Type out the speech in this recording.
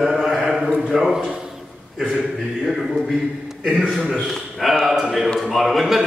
That I have no doubt. If it be, it will be infamous. Ah, tomato, tomato, admit.